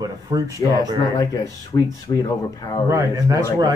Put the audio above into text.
But a fruit strawberry. Yeah, it's not like a sweet, sweet overpowering. Right, and that's where I